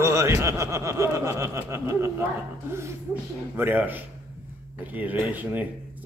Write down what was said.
Вы меня не смущайте. Врешь. Такие женщины.